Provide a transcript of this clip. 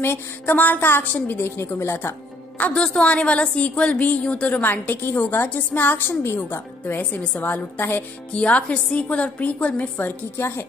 में कमाल का एक्शन भी देखने को मिला था। अब दोस्तों आने वाला सीक्वल भी यूं तो रोमांटिक ही होगा जिसमें एक्शन भी होगा, तो ऐसे में सवाल उठता है कि आखिर सीक्वल और प्रीक्वल में फर्क ही क्या है।